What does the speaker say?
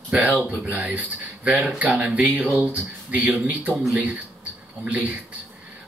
Behelpen blijft. Werk aan een wereld die er niet om ligt.